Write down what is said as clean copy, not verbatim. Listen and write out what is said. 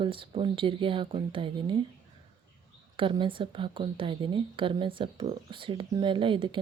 Spoon ಜೀರಿಗೆ ಹಾಕ್ಕೊತಾ ಇದ್ದೀನಿ. ಕರ್ಬೇವಿನ ಸೊಪ್ಪು ಹಾಕ್ಕೊತಾ ಇದ್ದೀನಿ. ಕರ್ಬೇವಿನ ಸೊಪ್ಪು ಸಿಡಿದ ಮೇಲೆ ಇದಕ್ಕೆ.